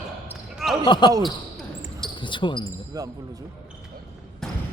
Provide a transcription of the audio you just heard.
파울이야, 파울. 개처 맞는데. 왜 안 불러줘?